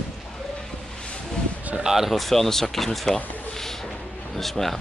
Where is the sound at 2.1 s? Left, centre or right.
Centre.